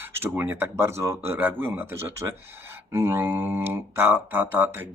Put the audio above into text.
Szczególnie tak bardzo reagują na te rzeczy. Ta.